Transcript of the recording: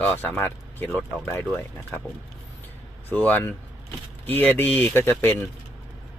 ก็สามารถเข็นรถออกได้ด้วยนะครับผม ส่วน เกียร์ D ก็จะเป็น